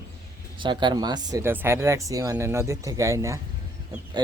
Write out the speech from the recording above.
শাকার মাছ, এটা ছাইড়ে রাখছি মানে নদীর থেকে আইনা।